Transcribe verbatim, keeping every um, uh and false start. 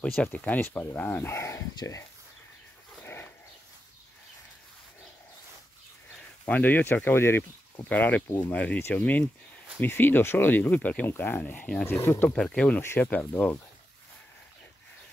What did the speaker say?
Poi certi cani spariranno. Cioè, quando io cercavo di recuperare Puma, dicevo, mi, mi fido solo di lui perché è un cane, innanzitutto perché è uno shepherd dog.